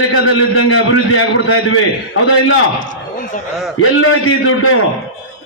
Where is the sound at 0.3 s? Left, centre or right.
Left.